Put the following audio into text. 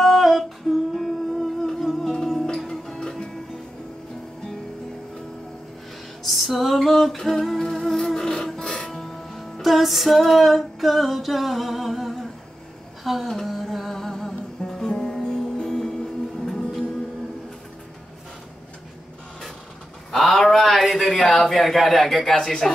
Semoga tak sekadar harapku. Alright, itu dia Alfian Kadang, Kekasih.